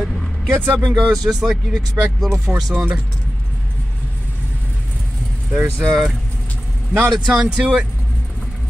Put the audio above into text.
Gets up and goes just like you'd expect, little four-cylinder. There's not a ton to it.